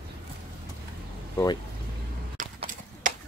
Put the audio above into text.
Oui.